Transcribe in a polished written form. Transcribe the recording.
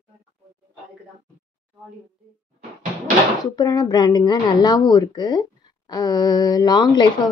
இருக்க போகுது. அதுக்கு தான் ட்ராலி வந்து சூப்பரான பிராண்டுங்க, நல்லாவும் இருக்குது, லாங் லைஃபாக.